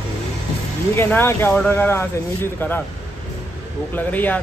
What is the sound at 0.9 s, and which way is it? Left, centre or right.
Speech, centre.